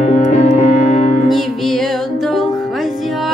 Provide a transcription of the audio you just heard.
Не ведал хозяин.